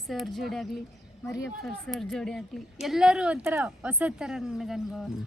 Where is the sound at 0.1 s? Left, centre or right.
Centre.